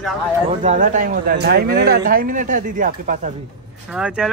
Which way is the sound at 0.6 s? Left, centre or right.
Right.